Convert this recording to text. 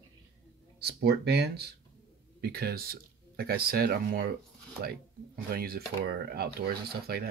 Sport bands, because like I said, I'm more like, I'm going to use it for outdoors and stuff like that.